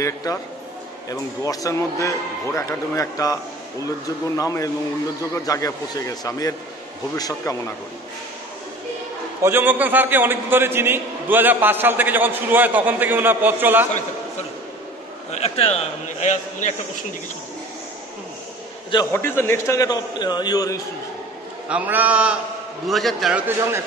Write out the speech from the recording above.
Director এবং ডুয়ার্সের মধ্যে ভোর একাডেমি একটা উল্লেখযোগ্য নাম এবং উল্লেখযোগ্য জায়গায় পৌঁছে গেছে। আমি এর ভবিষ্যৎ কামনা করি। অজয় মোক্তান স্যারকে অনেকদিন ধরে চিনি। 2005 সাল থেকে যখন শুরু হয় তখন থেকে ওনার পথ চলা। সরি, একটা মানে একটা কোশ্চেন জিজ্ঞেস করব যে what is the next target of your institution? আমরা 2013-তে যখন।